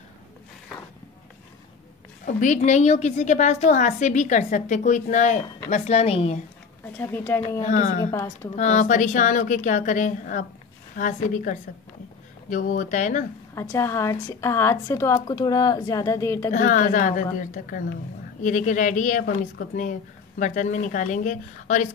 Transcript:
Beat नहीं हो किसी के पास तो हाथ से भी कर सकते, कोई इतना मसला नहीं है। अच्छा, बीटर नहीं है किसी के पास तो हाँ, परेशान होके क्या करें, आप हाथ से भी कर सकते हैं, जो वो होता है ना। अच्छा, हाथ से तो आपको थोड़ा ज़्यादा देर तक, हाँ ज़्यादा देर तक करना होगा। ये देखिए रेडी है। अब हम इसको अपने बर्तन में निकालेंगे और इसको।